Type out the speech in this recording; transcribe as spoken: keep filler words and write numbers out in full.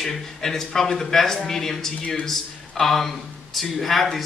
And it's probably the best Yeah. medium to use um, to have these.